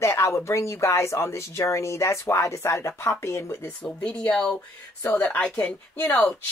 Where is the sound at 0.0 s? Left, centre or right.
Left.